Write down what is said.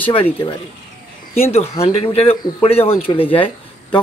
সেবা দিতে পারে। কিন্তু 100 মিটারের উপরে যখন চলে যায়।